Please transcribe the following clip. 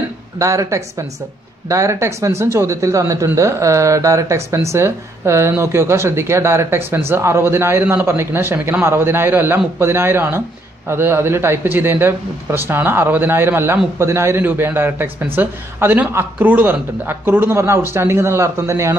Direct expense, direct എക്സ്പെൻസും ചോദ്യത്തിൽ തന്നിട്ടുണ്ട്. Direct expense നോക്കി നോക്കുക, ശ്രദ്ധിക്കുക. ഡയറക്റ്റ് എക്സ്പെൻസ് 60,000 എന്നാണ് പറഞ്ഞിരിക്കുന്നത്. ക്ഷമിക്കണം, 60,000 അല്ല, 30,000 ആണ്. അത് അതിൽ ടൈപ്പ് ചെയ്തതിന്റെ പ്രശ്നമാണ്. 60,000 അല്ല, 30,000 രൂപയാണ് ഡയറക്റ്റ് എക്സ്പെൻസ്. അതിനും അക്രൂഡ് പറഞ്ഞിട്ടുണ്ട്. അക്രൂഡ് എന്ന് പറഞ്ഞാൽ ഔട്ട്സ്റ്റാൻഡിംഗ് എന്നുള്ള അർത്ഥം തന്നെയാണ്.